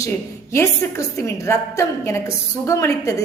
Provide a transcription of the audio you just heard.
இயேசு கிறிஸ்துவின் ரத்தம் எனக்கு சுகமளித்தது.